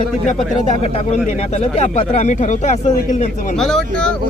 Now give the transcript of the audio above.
प्रतिज्ञापत्र त्या गटाकडून देण्यात आलं, ते अपात्र आम्ही ठरवतो, असं देखील त्यांचं म्हणणं आहे. मला वाटतं.